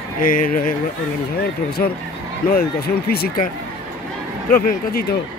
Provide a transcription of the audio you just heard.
El organizador, profesor, ¿no?, de educación física. Profe, un ratito.